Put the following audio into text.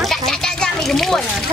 ចាចាចាចាមីក្មួយ។